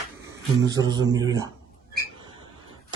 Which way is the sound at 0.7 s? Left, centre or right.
Centre.